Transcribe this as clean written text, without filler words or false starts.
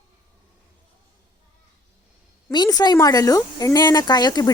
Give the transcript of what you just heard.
ಮೀನು ಫ್ರೈ ಮಾಡಲು ಎಣ್ಣೆಯನ್ನು ಕಾಯೋಕೆ.